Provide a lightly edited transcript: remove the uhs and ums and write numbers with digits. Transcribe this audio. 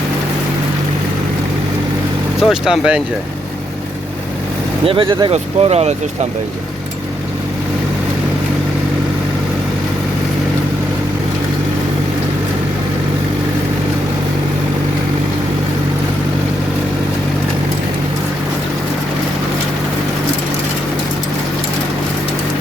Coś tam będzie. Nie będzie tego sporo, ale coś tam będzie.